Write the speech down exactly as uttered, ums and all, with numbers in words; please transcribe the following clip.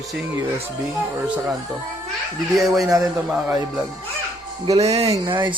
Using U S B or sa kanto. I-D I Y natin ito, mga ka-vlog. Galing! Nice!